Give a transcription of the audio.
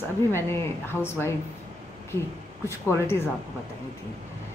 अभी मैंने हाउसवाइफ की कुछ क्वालिटीज़ आपको बताई थी।